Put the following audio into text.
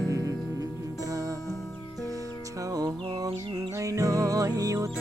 ตรา เช่าห้องน้อยๆอยู่